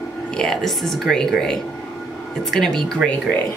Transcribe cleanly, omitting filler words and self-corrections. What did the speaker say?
Yeah, this is gray gray. It's gonna be gray gray.